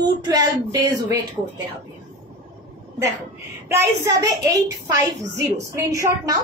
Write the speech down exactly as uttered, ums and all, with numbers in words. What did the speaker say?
Twelve days wait করতে হবে। দেখো, প্রাইস যাবে eight five zero. Screenshot নাও।